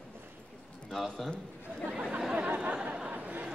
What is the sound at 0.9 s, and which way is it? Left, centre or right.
Speech, centre.